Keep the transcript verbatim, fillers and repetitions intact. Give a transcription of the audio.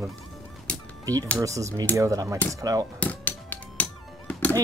Beat versus Meteo that I might just cut out.